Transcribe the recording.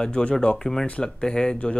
जो जो डॉक्यूमेंट्स लगते हैं, जो जो।